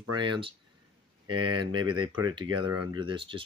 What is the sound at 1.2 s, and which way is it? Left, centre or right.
Speech, right.